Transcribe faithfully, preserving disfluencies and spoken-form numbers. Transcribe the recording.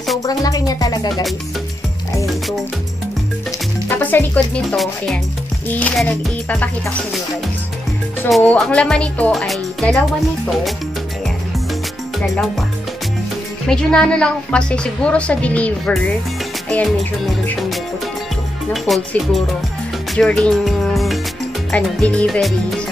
Sobrang laki niya talaga, guys. Ayan, to. Tapos sa likod nito, ayan, ilalag, ipapakita ko sa inyo, guys. So, ang laman nito ay dalawa nito. Ayan, dalawa. Medyo nano lang ako kasi siguro sa deliver. Ayan, medyo meron siyang bukod dito. Na fold siguro during ano, delivery.